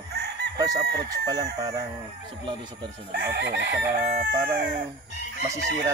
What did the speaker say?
First approach pa lang parang Suplado sa personal. Opo, at saka parang masisira.